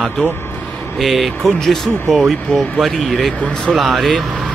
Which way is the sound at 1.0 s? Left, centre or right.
Centre.